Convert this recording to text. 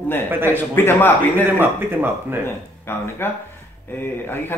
Πέταγες από Beat 'em up είναι. Beat 'em up, ναι. Ναι, κανονικά. Είχαν.